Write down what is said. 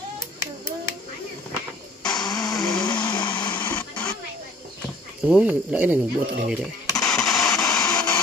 Uy, lain na yung buot nila.